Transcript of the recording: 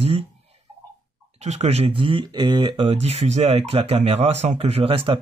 Tout ce que j'ai dit est diffusé avec la caméra sans que je reste